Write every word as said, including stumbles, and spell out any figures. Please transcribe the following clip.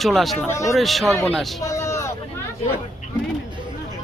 চলে আসলাম। ওরে সর্বনাশ।